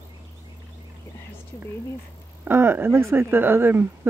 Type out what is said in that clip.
Yeah, there's two babies. It looks like the